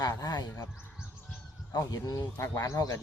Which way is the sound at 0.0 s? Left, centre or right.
Left.